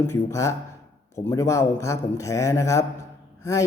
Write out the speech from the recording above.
ผิวพระ ผมไม่ได้ว่าองค์พระผมแท้นะครับ ให้